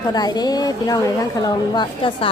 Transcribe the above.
เท่าใดเด้พี่น้องเอ้ย ทั้งขะลองว่าเจ้าสาว